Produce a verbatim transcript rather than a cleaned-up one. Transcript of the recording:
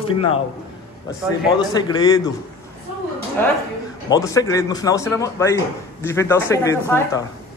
Final. Vai ser modo segredo. Hã? Modo segredo. No final você vai, vai desvendar o segredo como tá.